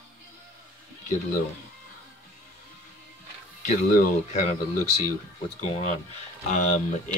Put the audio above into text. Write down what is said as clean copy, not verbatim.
Get a little kind of a look-see what's going on.